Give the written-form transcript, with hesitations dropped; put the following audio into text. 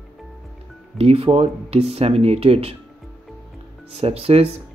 D for disseminated. Sepsis.